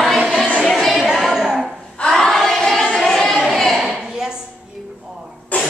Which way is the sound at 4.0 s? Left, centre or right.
Centre.